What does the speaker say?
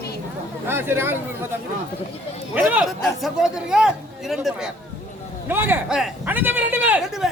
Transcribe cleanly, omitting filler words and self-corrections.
சரி, சகோதரர்கள் 2 பேர். இங்க வாங்க. அண்ணன் தம்பி 2 பேர். 2 பேர்.